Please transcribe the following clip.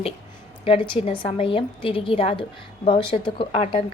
గడిచిన సమయం తిరిగి రాదు. భవిష్యత్తుకు ఆటంకం.